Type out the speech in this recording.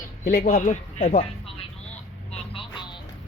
พี่เล็กป่ะครับลูกไอพ่อ